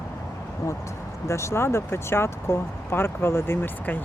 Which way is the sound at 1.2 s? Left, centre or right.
Left.